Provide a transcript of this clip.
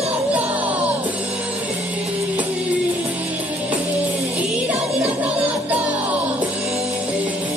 이단이 나타났다.